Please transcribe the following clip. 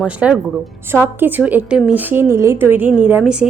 মশলার গুঁড়ো। সব কিছু একটু মিশিয়ে নিলেই তৈরি নিরামিষ।